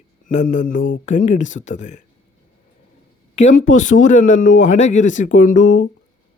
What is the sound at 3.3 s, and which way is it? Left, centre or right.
Speech, left.